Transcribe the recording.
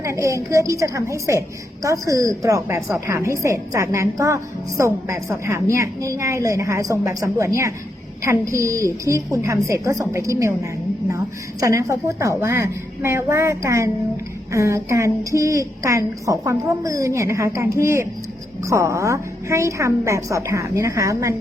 นั้นเองเพื่อที่จะทำให้เสร็จก็คือกรอกแบบสอบถามให้เสร็จ จากนั้นก็ส่งแบบสอบถามเนี่ยง่าย ๆเลยนะคะ ส่งแบบสำรวจเนี่ยทันทีที่คุณทำเสร็จก็ส่งไปที่เมลนั้นเนาะ จากนั้นเขาพูดต่อว่าแม้ว่าการที่การขอความร่วมมือเนี่ยนะคะ การที่ ขอให้ทำแบบสอบถามเนี่ยนะคะ มัน